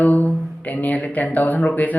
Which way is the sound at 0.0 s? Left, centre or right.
Left.